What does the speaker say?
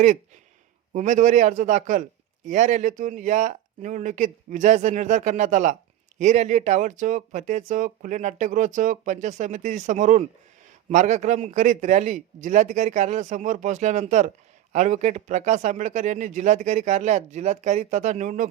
करीत उमेदवारी अर्ज दाखल. या रॅलीतून या निवडणुकीत विजयाचा निर्धार करण्यात आला. ही रॅली टावर चौक, फतेह चौक, खुले नाट्यगृह चौक, पंचायत समितीसमोरून मार्गक्रमण करीत रॅली जिल्हाधिकारी कार्यालयासमोर पोहोचल्यानंतर ॲडव्होकेट प्रकाश आंबेडकर यांनी जिल्हाधिकारी कार्यालयात जिल्हाधिकारी तथा निवडणूक.